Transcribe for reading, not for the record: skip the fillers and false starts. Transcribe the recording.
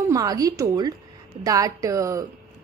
Margie told that.